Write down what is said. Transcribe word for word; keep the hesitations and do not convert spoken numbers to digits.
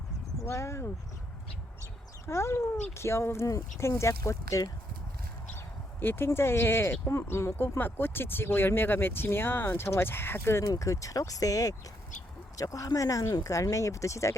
와우. 아우, 귀여운 탱자꽃들. 이 탱자에 꽃, 음, 꽃, 꽃이 지고 열매가 맺히면 정말 작은 그 초록색 조그만한 그 알맹이부터 시작해.